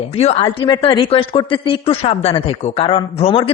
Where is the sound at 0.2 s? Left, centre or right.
Left.